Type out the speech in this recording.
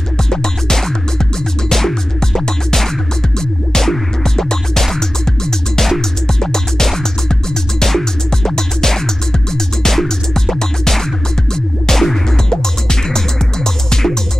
(no speech)